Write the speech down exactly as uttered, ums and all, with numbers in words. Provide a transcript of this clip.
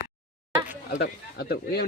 Atau atau.